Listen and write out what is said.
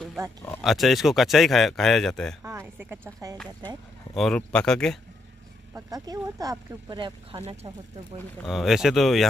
अच्छा, इसको कच्चा ही खाया जाता है? हाँ, इसे कच्चा खाया जाता है। और पका के? पका के वो तो आपके ऊपर है, आप खाना चाहो तो बॉईल करके। ऐसे तो यहाँ।